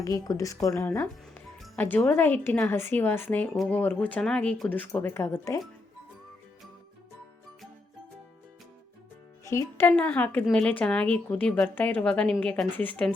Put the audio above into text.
ಕುದಿಸ್ಕೊಳ್ಳೋಣ. ಆ ಜೋಳದ ಹಿಟ್ಟಿನ ಹಸಿ ವಾಸನೆ ಹೋಗೋವರೆಗೂ ಚೆನ್ನಾಗಿ ಕುದಿಸ್ಕೋಬೇಕಾಗುತ್ತೆ. ಹಿಟ್ಟನ್ನು ಹಾಕಿದ ಮೇಲೆ ಚೆನ್ನಾಗಿ ಕುದಿ ಬರ್ತಾ ಇರುವಾಗ ನಿಮಗೆ ಕನ್ಸಿಸ್ಟೆನ್ಸಿ.